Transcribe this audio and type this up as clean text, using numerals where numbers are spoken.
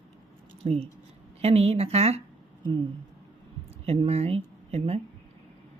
นี่ แค่นี้นะคะ เห็นไหม เห็นไหม